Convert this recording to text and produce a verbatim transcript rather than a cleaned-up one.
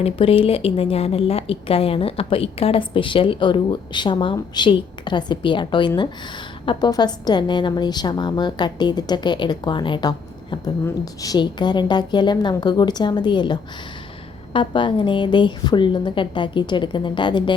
പണിപ്പുരയിൽ ഇന്ന് ഞാനല്ല, ഇക്കായാണ്. അപ്പോൾ ഇക്കാടെ സ്പെഷ്യൽ ഒരു ഷമാം ഷേക്ക് റെസിപ്പി ആട്ടോ ഇന്ന്. അപ്പോൾ ഫസ്റ്റ് തന്നെ നമ്മൾ ഈ ഷമാമ് കട്ട് ചെയ്തിട്ടൊക്കെ എടുക്കുവാണ് കേട്ടോ. അപ്പം ഷേക്ക് ആരുണ്ടാക്കിയാലും നമുക്ക് കുടിച്ചാൽ മതിയല്ലോ. അപ്പോൾ അങ്ങനെ ഇതേ ഫുള്ളൊന്ന് കട്ടാക്കിയിട്ട് എടുക്കുന്നുണ്ട്. അതിന്റെ.